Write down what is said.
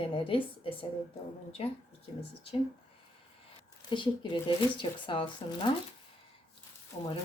Deneriz Eser evde olunca ikimiz için. Teşekkür ederiz. Çok sağ olsunlar. Umarım.